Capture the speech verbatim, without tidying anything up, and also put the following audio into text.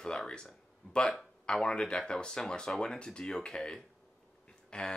For that reason. But I wanted a deck that was similar, so I went into D O K and.